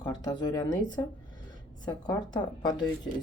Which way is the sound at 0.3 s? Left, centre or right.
Centre.